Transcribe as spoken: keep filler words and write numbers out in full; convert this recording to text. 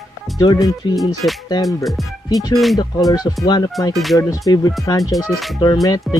Jordan three in September, featuring the colors of one of Michael Jordan's favorite franchises to torment the